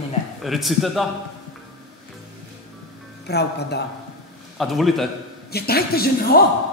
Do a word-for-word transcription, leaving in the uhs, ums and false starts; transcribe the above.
Ne. Recite da. Prav pa da. A dovolite? Ja, dajte že no!